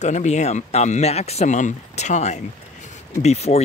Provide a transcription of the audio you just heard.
Going to be a maximum time before